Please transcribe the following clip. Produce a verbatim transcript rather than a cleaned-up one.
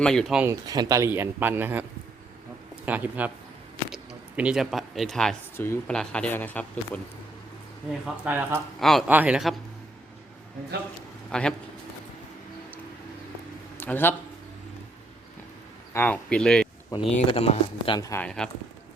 มาอยู่ท่องแคนตาลีแอนปันนะฮะ ชนาทิพย์ครับ วันนี้จะไปถ่ายสุริยุปราคาได้แล้วนะครับ ทุกคน นี่ครับได้แล้วครับ อ้าวอ้าวเห็นแล้วครับ เห็นครับ เอาครับ เอาเลยครับ อ้าวปิดเลย วันนี้ก็จะมาทำการถ่ายนะครับ